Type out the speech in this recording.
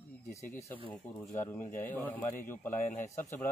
जिससे कि सब लोगों को रोजगार भी मिल जाए और हमारे जो पलायन है सबसे बड़ा।